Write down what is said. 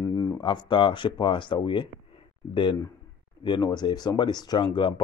After she passed away, then, you know, seh if somebody strangle and